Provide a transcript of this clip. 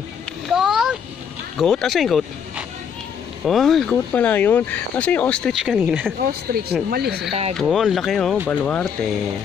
Goat. Goat? Asa yung goat? Oh, goat pala yun. Asa yung ostrich kanina? Ostrich, umalis eh. Oh, ang laki oh, baluarte.